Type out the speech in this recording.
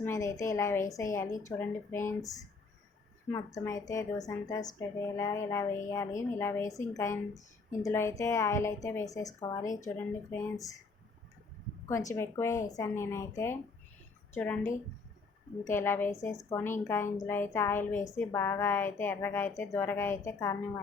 మీద అయితే ఇలా వేసేయాలి. చూడండి ఫ్రెండ్స్, మొత్తం అయితే దోశ అంతా స్ప్రెడ్ అయ్యేలా ఇలా వేయాలి. ఇలా వేసి ఇంకా ఇందులో అయితే ఆయిల్ అయితే వేసేసుకోవాలి. చూడండి ఫ్రెండ్స్, కొంచెం ఎక్కువే వేసాను నేనైతే. చూడండి, ఇంకా ఇలా వేసేసుకొని ఇంకా ఇందులో అయితే ఆయిల్ వేసి బాగా అయితే ఎర్రగా అయితే దోరగా అయితే కాలనివ్వాలి.